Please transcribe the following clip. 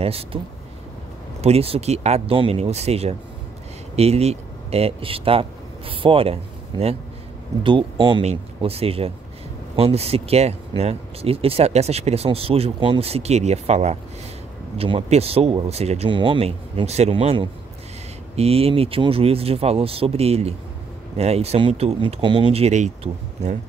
Honesto. Por isso que ad hominem, ou seja, ele está fora, né, do homem, ou seja, quando se quer, né, essa expressão surge quando se queria falar de uma pessoa, ou seja, de um homem, de um ser humano, e emitir um juízo de valor sobre ele, né? Isso é muito, muito comum no direito, né?